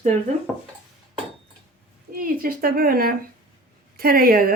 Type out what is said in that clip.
Karıştırdım. İyice işte böyle tereyağı.